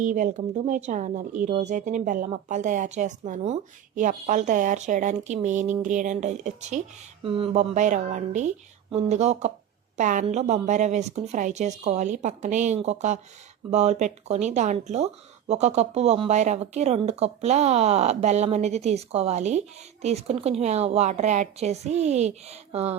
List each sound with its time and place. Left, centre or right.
0.0 s speech: right